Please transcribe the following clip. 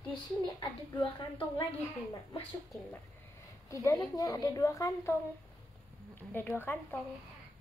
Di sini ada dua kantong lagi nih, Mak. Masukin, Mak. Di dalamnya ada dua kantong. Ada dua kantong.